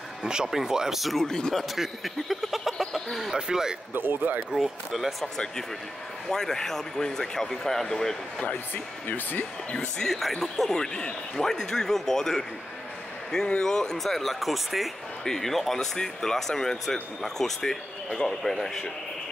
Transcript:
I'm shopping for absolutely nothing. I feel like the older I grow, the less fucks I give already. Why the hell are we going inside Calvin Klein underwear, dude? Now you see? You see? You see? I know already. Why did you even bother, dude? You go inside Lacoste? Hey, you know, honestly, the last time we went inside Lacoste, I got a very nice shirt.